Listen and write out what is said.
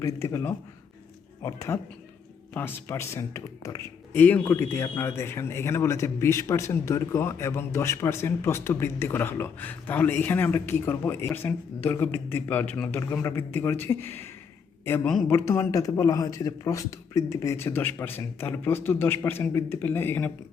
বৃদ্ধি পেল, অর্থাৎ 5% উত্তর। এই অঙ্কটিতে আপনারা দেখেন, এখানে বলেছে 20% দৈর্ঘ্য এবং 10% প্রস্থ বৃদ্ধি করা হলো। তাহলে এখানে আমরা কি করব? এই পার্সেন্ট দৈর্ঘ্য বৃদ্ধি পাওয়ার জন্য দৈর্ঘ্য আমরা বৃদ্ধি করেছি এবং বর্তমানটাতে বলা হয়েছে যে প্রস্থ বৃদ্ধি পেয়েছে 10%। তাহলে প্রস্থ 10% বৃদ্ধি পেলে এখানে